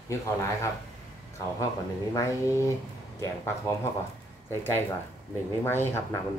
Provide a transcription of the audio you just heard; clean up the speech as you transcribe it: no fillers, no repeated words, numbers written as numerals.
หิวข้าวหลายครับ ข้าวเฮาก็นึ่งใหม่ๆ แกงผักหอมเฮาก็ใส่ไก่ก็นึ่งใหม่ๆ ครับ น้ำ